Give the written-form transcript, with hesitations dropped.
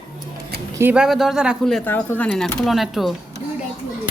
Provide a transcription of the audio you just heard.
কিভাবে দরজাটা খুলে তাও তো জানি না, খুলো না একটু।